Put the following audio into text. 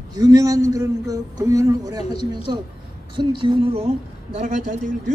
유명한 그런 그 공연을 오래 하시면서 큰 기운으로 나라가 잘 되기를.